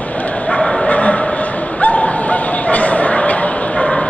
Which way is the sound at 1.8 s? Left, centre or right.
Left.